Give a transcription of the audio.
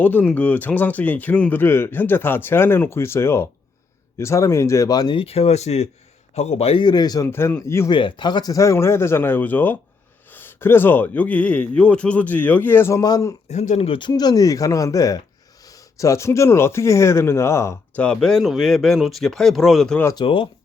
모든 그 정상적인 기능들을 현재 다 제한해 놓고 있어요. 이 사람이 이제 많이 KYC 하고 migration 된 이후에 다 같이 사용을 해야 되잖아요. 그죠? 그래서 여기 요 주소지 여기에서만 현재는 그 충전이 가능한데, 자, 충전을 어떻게 해야 되느냐. 자, 맨 위에 맨 우측에 파이 브라우저 들어갔죠.